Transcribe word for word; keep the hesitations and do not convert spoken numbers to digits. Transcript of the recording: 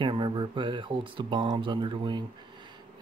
Can't remember, but it holds the bombs under the wing.